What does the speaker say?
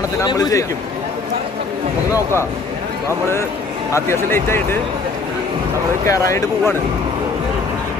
നമ്മൾ ജയിക്കും, നമുക്ക് നോക്കാം. നമ്മള് അത്യാവശ്യം ലേറ്റ് ആയിട്ട് നമ്മൾ കയറാനായിട്ട് പോവാണ്.